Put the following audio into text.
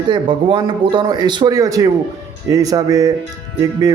તે ભગવાન પોતાનો ઐશ્વર્ય છે એવું એ હિસાબે એક બે.